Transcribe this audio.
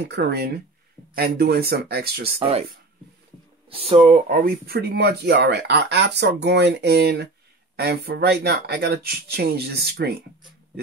Tinkering and doing some extra stuff. All right. So are we pretty much, yeah, all right. Our apps are going in, and for right now, I gotta change this screen.